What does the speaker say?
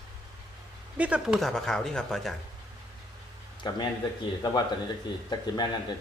มีแต่ปู่ตาปะขาวนี่ครับพระอาจารย์ กับแม่นตะกี้แต่ว่าตอนนี้ตะกี้แม่นนั่น